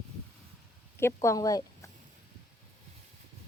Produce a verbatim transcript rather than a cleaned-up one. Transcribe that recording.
เก็บกองไว้